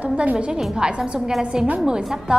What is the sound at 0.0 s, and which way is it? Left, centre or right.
Music, right.